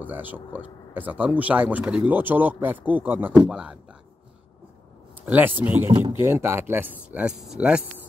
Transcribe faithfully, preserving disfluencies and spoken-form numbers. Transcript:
Ez a tanulság, most pedig locsolok, mert kókadnak a palánták. Lesz még egyébként, tehát lesz, lesz, lesz.